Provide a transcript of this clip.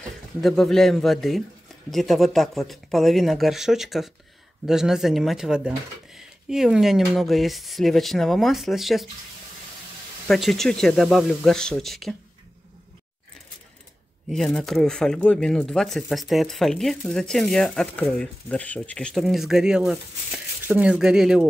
Добавляем воды. Где-то вот так вот половина горшочков должна занимать вода. И у меня немного есть сливочного масла. Сейчас по чуть-чуть я добавлю в горшочки. Я накрою фольгой, минут 20 постоят в фольге. Затем я открою горшочки, чтобы не сгорели.